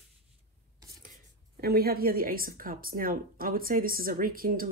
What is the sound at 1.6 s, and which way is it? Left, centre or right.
Speech, right.